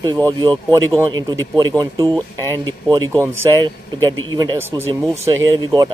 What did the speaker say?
To evolve your Porygon into the Porygon2 and the Porygon Z to get the event exclusive moves. So here we got